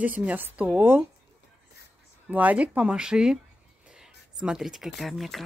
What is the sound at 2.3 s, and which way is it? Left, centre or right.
Speech, right.